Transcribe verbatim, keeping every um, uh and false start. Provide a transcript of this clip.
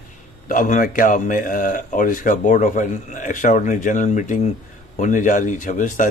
तो अब हमें क्या मैं और इसका Board of Extraordinary General Meeting होने जा रही है छब्बीस तारीख।